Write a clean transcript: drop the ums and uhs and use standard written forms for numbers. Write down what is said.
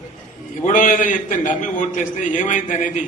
ఎవడో ఏదో చెప్తే నమ్మి ఓట్లేస్తే ఏమైంది అనేది.